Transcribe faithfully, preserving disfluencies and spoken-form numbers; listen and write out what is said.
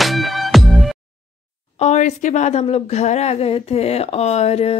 और इसके बाद हम लोग घर आ गए थे और।